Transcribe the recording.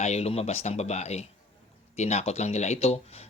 Ayaw lumabas ng babae. Tinakot lang nila ito.